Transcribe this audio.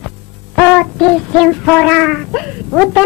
Ό,τι συμφορά, ούτε.